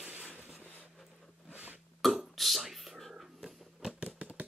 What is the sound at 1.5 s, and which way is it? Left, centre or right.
Burping, right.